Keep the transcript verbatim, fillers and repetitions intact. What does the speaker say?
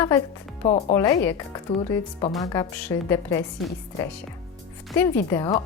Nawet po olejek, który wspomaga przy depresji i stresie. W tym wideo.